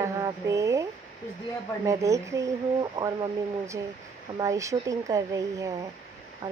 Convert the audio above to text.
यहाँ पे मैं देख रही हूँ और मम्मी मुझे हमारी शूटिंग कर रही है। और।